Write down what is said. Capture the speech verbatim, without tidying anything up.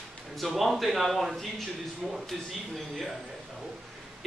And so one thing I want to teach you this, mor- this evening here, I guess, I hope,